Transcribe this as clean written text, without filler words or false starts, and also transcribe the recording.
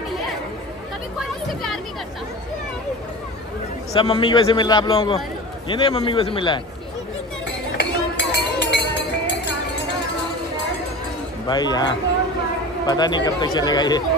कभी कोई मुझसे प्यार नहीं करता। सब मम्मी की वजह से मिल रहा है आप लोगों को, ये नहीं मम्मी की वजह से मिला है भाई। यहाँ पता नहीं कब तक चलेगा ये।